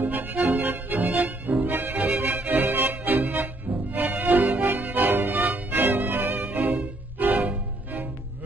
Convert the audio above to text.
(no speech)